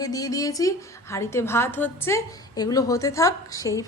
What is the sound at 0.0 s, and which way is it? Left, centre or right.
A woman's voice, centre.